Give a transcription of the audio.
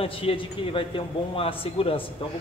Garantia de que vai ter uma boa segurança. Então vou